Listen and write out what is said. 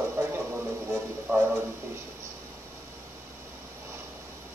Pregnant women will be the priority patients.